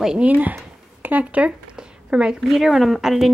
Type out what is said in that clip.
Lightning connector for my computer when I'm editing.